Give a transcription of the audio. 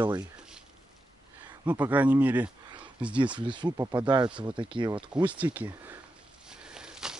Ну, по крайней мере, здесь в лесу попадаются вот такие вот кустики.